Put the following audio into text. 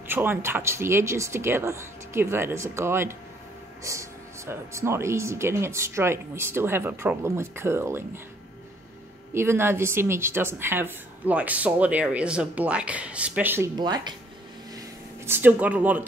Try and touch the edges together to give that as a guide. So it's not easy getting it straight, and we still have a problem with curling. Even though this image doesn't have like solid areas of black, especially black, it's still got a lot of